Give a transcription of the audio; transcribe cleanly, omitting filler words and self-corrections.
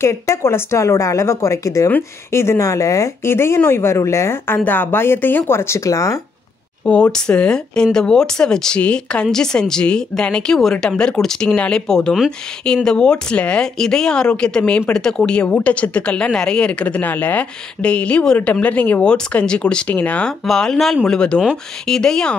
கெட்ட கொலஸ்ட்ராலோட அளவை குறைக்குது. இதனால இதய நோய் வரும்ல, அந்த அபாயத்தையும் குறைச்சிக்கலாம். ஓட்ஸு, இந்த ஓட்ஸை வச்சு கஞ்சி செஞ்சு தினைக்கு ஒரு டம்ளர் குடிச்சிட்டிங்கனாலே போதும். இந்த ஓட்ஸில் இதய ஆரோக்கியத்தை மேம்படுத்தக்கூடிய ஊட்டச்சத்துக்கள்லாம் நிறைய இருக்கிறதுனால டெய்லி ஒரு டம்ளர் நீங்கள் ஓட்ஸ் கஞ்சி குடிச்சிட்டிங்கன்னா வாழ்நாள் முழுவதும் இதய